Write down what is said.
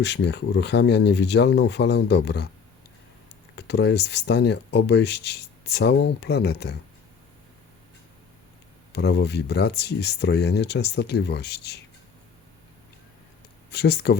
Uśmiech uruchamia niewidzialną falę dobra, która jest w stanie obejść całą planetę. Prawo wibracji i strojenie częstotliwości. Wszystko.